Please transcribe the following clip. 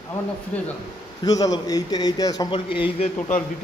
আমার নাম ফিরোজ আলম। ফিরোজ আলম, এইটা সম্পর্কে এই যে টোটাল।